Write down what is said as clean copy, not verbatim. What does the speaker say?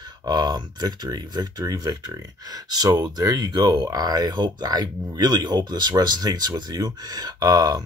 Victory, victory, victory. So there you go. I really hope this resonates with you.